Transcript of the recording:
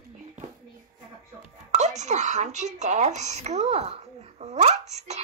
It's the 100th day of school. Let's